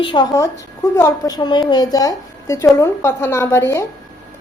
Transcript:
সহজ, খুবই অল্প সময় হয়ে যায়। তো চলুন কথা না বাড়িয়ে।